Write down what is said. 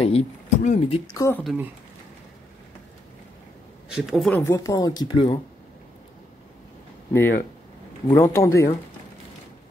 Il pleut, mais des cordes, mais... On voit pas, hein, qu'il pleut, hein. Mais vous l'entendez, hein.